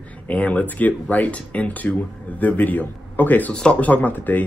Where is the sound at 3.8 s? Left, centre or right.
Left.